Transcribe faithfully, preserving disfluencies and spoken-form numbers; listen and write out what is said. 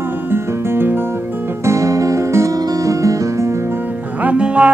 I'm